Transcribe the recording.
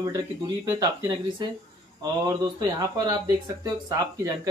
Kilometre की दूरी पे ताप्ती नगरी से। और दोस्तों यहाँ पर आप देख सकते हो सांप की जानकारी।